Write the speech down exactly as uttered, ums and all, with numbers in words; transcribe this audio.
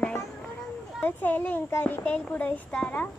Wholesale ఇంకా retail కూడా ఇస్తారా?